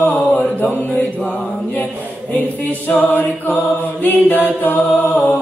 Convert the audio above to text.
Domnului, Doamne, prin fișori colindător.